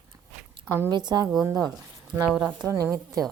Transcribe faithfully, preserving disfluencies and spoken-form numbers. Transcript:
अंबेचा गोंधळ नवरात्रनिमित्त.